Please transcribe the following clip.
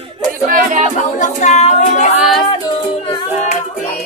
Padamu Ulang tahun. Doa tulus hati.